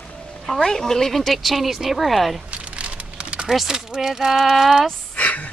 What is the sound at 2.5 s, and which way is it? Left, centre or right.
Crumpling, right.